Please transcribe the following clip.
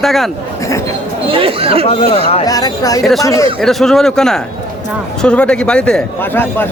তাকান। এটা শ্বশুরবাড়ি না? শ্বশুরবাড়িটা কি বাড়িতে?